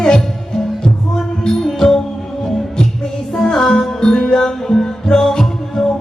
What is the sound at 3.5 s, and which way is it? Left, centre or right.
Music, centre.